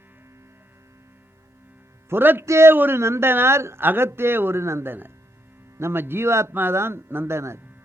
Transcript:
புறத்தே ஒரு நந்தனார், அகத்தே ஒரு நந்தனார். நம்ம ஜீவாத்மா தான் நந்தனார்.